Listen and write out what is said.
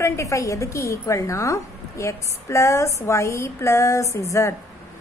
25 எதுக்கு ஈக்குவல்னா x plus y plus z.